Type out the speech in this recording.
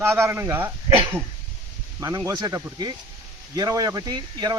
సాధారణంగా మనం కోసేటప్పటికి 21, 20.